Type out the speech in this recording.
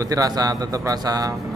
Berarti rasa tetap rasa.